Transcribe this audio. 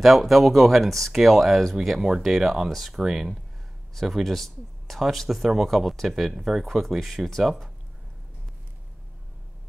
That will go ahead and scale as we get more data on the screen. So if we just touch the thermocouple tip, it very quickly shoots up.